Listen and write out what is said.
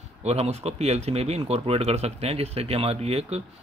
और हम उसको पीएलसी में भी इनकॉर्पोरेट कर सकते हैं, जिससे कि हमारी एक